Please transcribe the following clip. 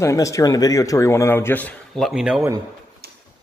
I missed here in the video tour you want to know, just let me know and